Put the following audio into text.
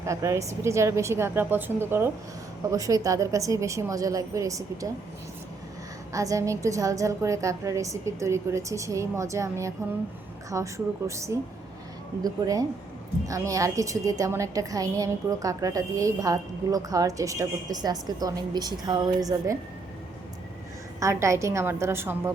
কাঁকড়া রেসিপিটি যারা বেশি কাঁকড়া পছন্দ করো অবশ্যই তাদের কাছেই বেশি মজা লাগবে রেসিপিটা। আজ আমি একটু ঝাল ঝাল করে কাঁকড়া রেসিপি তৈরি করেছি, সেই মজা আমি এখন খাওয়া শুরু করছি। দুপুরে আমি আর কিছু দিয়ে তেমন একটা খাইনি, আমি পুরো কাঁকড়াটা দিয়েই ভাতগুলো খাওয়ার চেষ্টা করতেছি। আজকে তো অনেক বেশি খাওয়া হয়ে যাবে, আর ডাইটিং আমার দ্বারা সম্ভব।